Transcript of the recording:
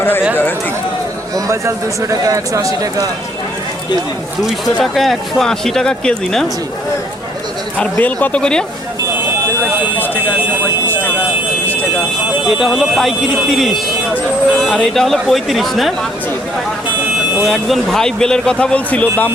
বোম্বাই চাল 200 টাকা, 180 টাকা কেজি। 200 টাকা, 180 টাকা কেজি না? আর বেল কত করে? বেল ভাই 40 টাকা আছে, 35 টাকা, 30 টাকা। এটা হলো পাইকারি 30, আর এটা হলো 35 না? ও একজন ভাই বেলের কথা বলছিল, দাম।